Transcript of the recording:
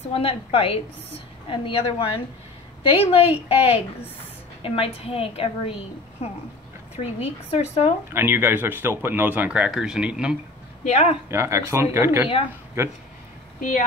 The one that bites, and the other one, they lay eggs in my tank every 3 weeks or so. And you guys are still putting those on crackers and eating them? Yeah. Yeah, excellent. Good, good. Yeah. Good. The